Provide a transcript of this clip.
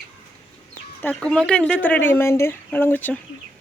തക്കുമ്മക്ക് എന്ത് ഇത്ര ഡിമാൻഡ്? വെള്ളം കുടിച്ചോ.